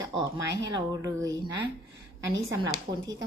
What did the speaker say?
จะออกไม้ให้เราเลยนะ อันนี้สำหรับคนที่ต้อง